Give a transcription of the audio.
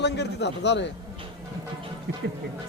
लंगर तिथं आता झालंय.